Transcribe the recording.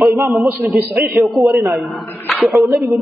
Oo Imaamu Muslim fii saxiixii uu ku warinayo, wuxuu nabigu.